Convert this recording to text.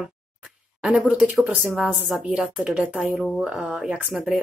A nebudu teďko, prosím vás, zabírat do detailů, jak jsme byli.